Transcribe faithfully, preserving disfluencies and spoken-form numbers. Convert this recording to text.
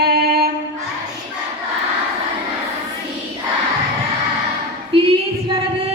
Eshwar.